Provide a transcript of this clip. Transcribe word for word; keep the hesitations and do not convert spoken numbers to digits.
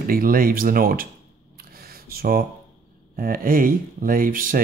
Leaves the node. So uh, E leaves C.